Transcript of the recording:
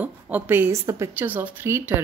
Or paste the pictures of three.